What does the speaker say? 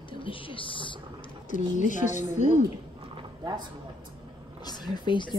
Delicious. Delicious food. That's what. You see her face?